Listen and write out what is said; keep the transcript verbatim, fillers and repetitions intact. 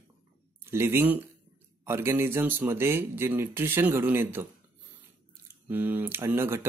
Living ऑर्गॅनिझम्समध्ये जे nutrition घडून येतं, अन्न घटक.